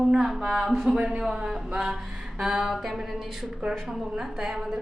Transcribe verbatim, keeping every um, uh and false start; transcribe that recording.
না, বা মোবাইল নেওয়া বা ক্যামেরা নিয়ে শ্যুট করা সম্ভব না, তাই আমাদের।